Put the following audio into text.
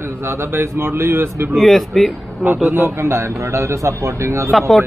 സാധാ base model USB. USB Bluetooth. നോക്കണ്ട, Android അവർ supporting.